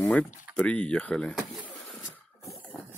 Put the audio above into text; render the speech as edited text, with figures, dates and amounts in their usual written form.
Мы приехали.